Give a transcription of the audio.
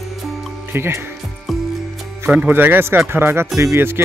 ठीक है। फ्रंट हो जाएगा इसका 18 का 3 BHK।